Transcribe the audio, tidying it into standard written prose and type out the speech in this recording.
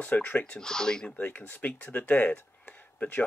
Also tricked into believing that they can speak to the dead, but